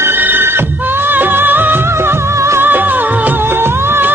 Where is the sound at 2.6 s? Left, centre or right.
Right.